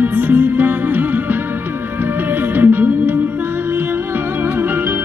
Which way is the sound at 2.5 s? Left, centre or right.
Right.